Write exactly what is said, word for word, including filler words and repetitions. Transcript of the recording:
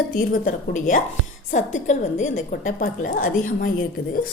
தீர்வு தரக்கூடிய சத்துக்கள் வந்து இந்த கொட்டைப்பாக்கில் அதிகமாக இருக்குது.